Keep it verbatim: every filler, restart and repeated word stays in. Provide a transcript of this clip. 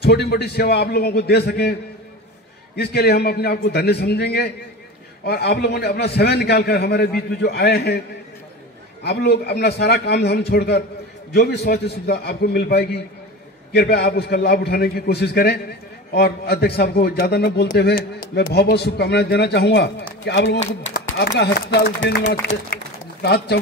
छोटी मोटी सेवा आप लोगों को दे सकें, इसके लिए हम अपने आप को धन्य समझेंगे। और आप लोगों ने अपना समय निकालकर हमारे बीच में जो आए हैं, आप लोग अपना सारा काम धाम छोड़कर जो भी स्वास्थ्य सुविधा आपको मिल पाएगी, कृपया आप उसका लाभ उठाने की कोशिश करें। और अध्यक्ष साहब को ज़्यादा न बोलते हुए मैं बहुत बहुत शुभकामनाएं देना चाहूँगा कि आप लोगों को आपका अस्पताल दिन रात।